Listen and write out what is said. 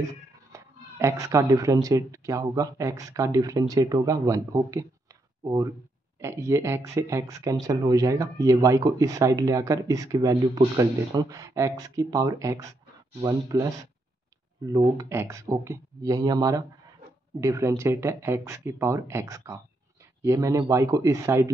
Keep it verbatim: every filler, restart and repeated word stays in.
X का differentiate क्या होगा, x का डिफ्रेंशिएट होगा वन, ओके। और ये x से x cancel हो जाएगा, ये y को इस साइड ले आकर इसकी वैल्यू पुट कर देता हूँ, x की power x one plus log x, okay. यही हमारा डिफ्रेंशिएट है x की पावर x का। ये मैंने y को इस साइड।